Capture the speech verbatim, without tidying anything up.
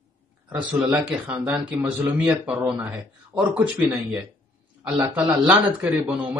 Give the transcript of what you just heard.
रसूलुल्लाह के ख़ानदान की मज़लूमियत पर रोना है और कुछ भी नहीं है। अल्लाह ताला लानत करे बनो।